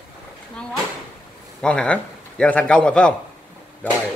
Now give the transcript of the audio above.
Ngon quá. Ngon hả? Vậy là thành công rồi phải không? Rồi.